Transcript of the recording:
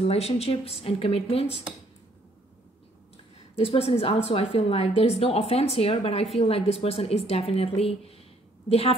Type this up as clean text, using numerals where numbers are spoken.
Relationships and commitments. This person is also, I feel like there is no offense here, but I feel like this person is definitely, they have